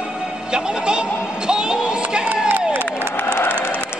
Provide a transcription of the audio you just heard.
山本康介。